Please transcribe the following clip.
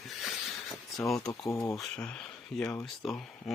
Це отакого ще є ось то.